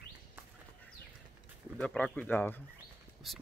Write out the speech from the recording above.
Cuida pra cuidar, viu?